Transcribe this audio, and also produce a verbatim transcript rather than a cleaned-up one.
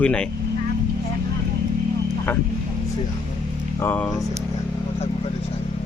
พื้นไหน ฮะ เสือ อ๋อ เสือแต่เพราะท่านไม่ค่อยได้ใช้